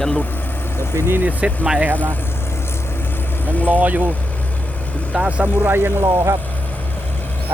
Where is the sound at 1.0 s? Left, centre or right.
Right.